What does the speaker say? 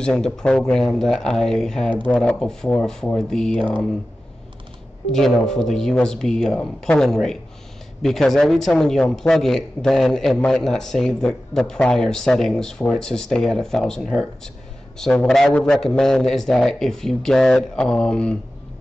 Using the program that I had brought up before for the USB polling rate, because every time when you unplug it, then it might not save the prior settings for it to stay at 1,000 hertz. So what I would recommend is that if you get